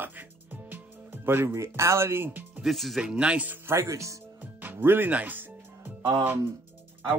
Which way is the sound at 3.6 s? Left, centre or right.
Right.